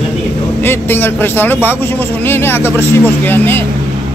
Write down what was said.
Ini tinggal kristalnya bagus sih bosku. Ini agak bersih bosku ya. Ini.